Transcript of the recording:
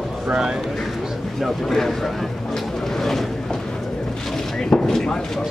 Brian. No, but you have Brian. I can never take.